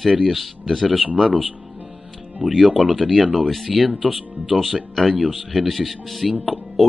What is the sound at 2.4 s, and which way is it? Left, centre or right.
Speech, right.